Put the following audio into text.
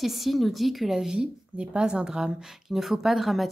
Ici nous dit que la vie n'est pas un drame, qu'il ne faut pas dramatiser.